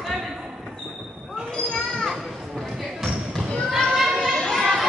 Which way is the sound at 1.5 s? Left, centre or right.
Centre.